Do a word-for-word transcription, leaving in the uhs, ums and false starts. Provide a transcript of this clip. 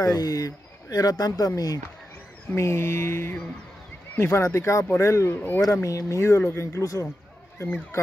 Y era tanta mi, mi, mi fanaticada por él, o era mi, mi ídolo, que incluso en mi